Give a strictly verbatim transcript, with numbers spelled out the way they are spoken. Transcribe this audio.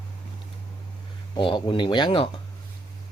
Oh, hok kuning pun jangok.